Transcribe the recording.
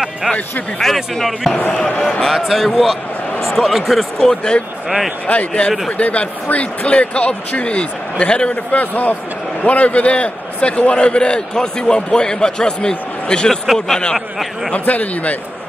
But it should be 3 or 4. I tell you what, Scotland could have scored, Dave. Hey, they've had three clear-cut opportunities. The header in the first half, one over there, second one over there. You can't see one pointing, but trust me, they should have scored by now. I'm telling you, mate.